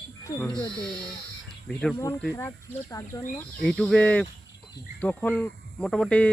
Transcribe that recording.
কিচ্ছু ভিডিও দেয়নি। মন ভিডিওর প্রতি খারাপ ছিল তার জন্য। ইউটিউবে তখন মোটামুটি।